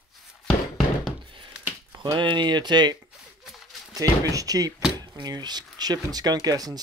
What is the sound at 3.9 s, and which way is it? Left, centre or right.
Speech, right.